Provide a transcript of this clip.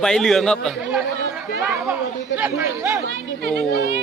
ใบเหลืองครับ โอ้